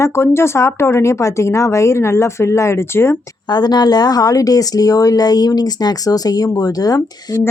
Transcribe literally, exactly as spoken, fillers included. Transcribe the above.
கொஞ்சம் சாப்பிட்ட உடனே பார்த்தீங்கன்னா வயிறு நல்லா ஃபில் ஆகிடுச்சு. அதனால் ஹாலிடேஸ்லேயோ இல்லை ஈவினிங் ஸ்நாக்ஸோ செய்யும்போது இந்த.